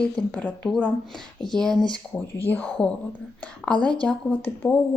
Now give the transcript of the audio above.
Температура є низькою, є холодно. Але дякувати Богу.